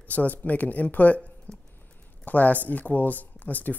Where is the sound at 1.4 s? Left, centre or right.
Left.